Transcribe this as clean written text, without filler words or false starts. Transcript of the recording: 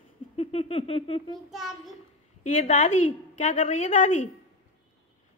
ये दादी क्या कर रही है दादी?